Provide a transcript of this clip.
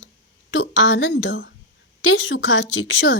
तो आनंद, ते सुखाचे क्षण.